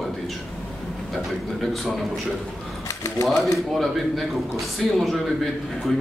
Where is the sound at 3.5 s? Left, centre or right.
Centre.